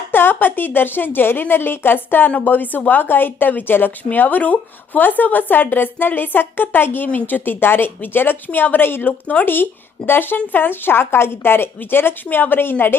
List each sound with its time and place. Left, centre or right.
0.1 s speech: left
9.0 s speech: left
10.1 s speech: left